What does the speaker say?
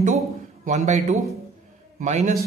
Into 1 by 2 minus.